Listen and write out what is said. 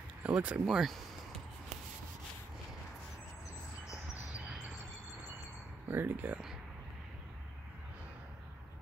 It looks like more. Where'd it go?